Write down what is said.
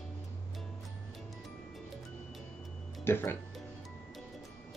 Different.